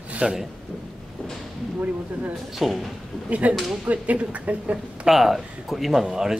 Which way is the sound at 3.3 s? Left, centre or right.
Right.